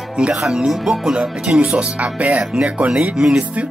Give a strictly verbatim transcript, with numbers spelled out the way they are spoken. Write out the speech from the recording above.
Nga xam ni bokk na ci ñu sos A P R, nekkoon na it ministre.